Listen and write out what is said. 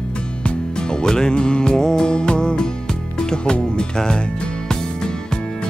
A willing woman to hold me tight.